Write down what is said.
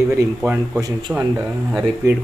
Very important questions and repeat.